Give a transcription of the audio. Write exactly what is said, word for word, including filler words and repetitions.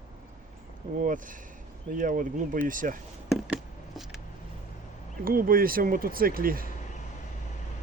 От. Я от глубаюся. Глубаюся в мотоциклі.